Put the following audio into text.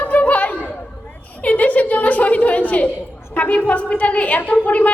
ভাই এ দেশের জন্য শহীদ হয়েছে। হাবিব হসপিটালে এত পরিমাণ।